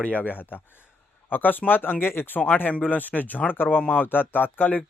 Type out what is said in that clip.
મળી આવ્યા હતા. અકસ્માત અંગે 108 એમ્બ્યુલન્સને જાણ કરવામાં આવતા તાત્કાલિક.